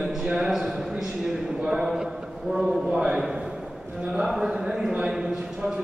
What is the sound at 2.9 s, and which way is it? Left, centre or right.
A man's voice, centre.